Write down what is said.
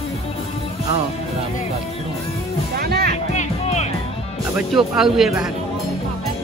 អូបើជួបឪវាបាទ។